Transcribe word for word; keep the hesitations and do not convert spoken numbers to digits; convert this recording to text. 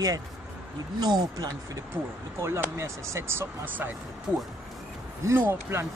Yet, with no plan for the poor. Look how long me I say set something aside for the poor. No plan.